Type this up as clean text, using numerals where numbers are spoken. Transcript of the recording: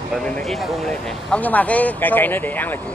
Bởi vì mình ít phun lên này. Không, nhưng mà cái cây nó để ăn là chủ.